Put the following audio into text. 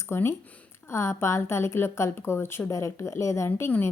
కొని ఆ పాల తాలికలో కలుపుకోవచ్చు డైరెక్ట్గా, లేదంటే ఇంక నేను.